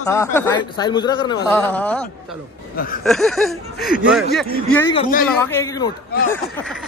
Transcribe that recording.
साहिल मुजरा करने वाला है। हाँ। चलो यही करते हैं, लगा के एक एक नोट।